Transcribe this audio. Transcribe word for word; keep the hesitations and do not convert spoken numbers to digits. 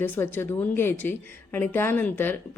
स्वच्छ धुवून घ्यायची आणि त्यानंतर.